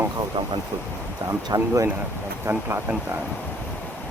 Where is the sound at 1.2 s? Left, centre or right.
Right.